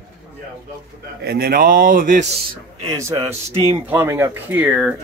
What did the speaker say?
And then all of this is steam plumbing up here.